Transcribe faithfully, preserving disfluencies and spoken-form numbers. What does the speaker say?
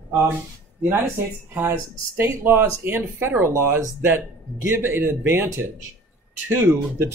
Um, the United States has state laws and federal laws that give an advantage to the